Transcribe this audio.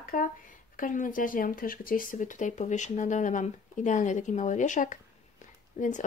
W każdym razie ją też gdzieś sobie tutaj powieszę na dole. Mam idealny taki mały wieszak, więc.